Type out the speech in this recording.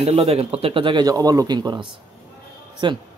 হ্যান্ডেলটা দেখেন প্রত্যেকটা জায়গায় যে ওভারলুকিং করা আছে, বুঝছেন?